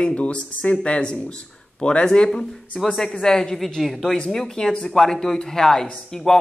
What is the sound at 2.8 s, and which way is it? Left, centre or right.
Speech, centre.